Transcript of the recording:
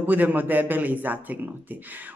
Budemo debeli i zategnuti.